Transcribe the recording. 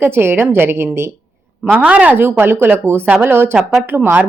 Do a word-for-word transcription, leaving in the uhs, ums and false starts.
చేయడం జరిగింది. మహారాజు పలుకులకు సభలో చప్పట్లు మారు.